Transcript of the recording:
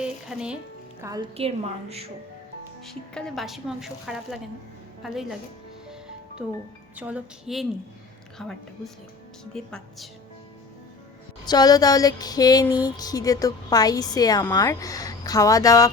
এখানে কালকের মাংস, শীতকালে বাসি মাংস খারাপ লাগে না, ভালোই লাগে। তো চলো খেয়ে নিই খাবারটা, বুঝলে, খিদে পাচ্ছে। চলো তাহলে খেয়ে নিই, খিদে তো পাইছে আমার। খাওয়া দাওয়া।